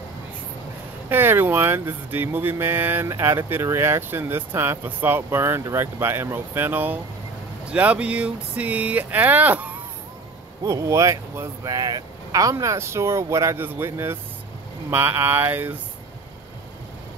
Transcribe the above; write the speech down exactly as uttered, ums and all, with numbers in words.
Hey everyone, this is D Movie Man, Out of Theater Reaction, this time for Saltburn, directed by Emerald Fennell. W T F! What was that? I'm not sure what I just witnessed. My eyes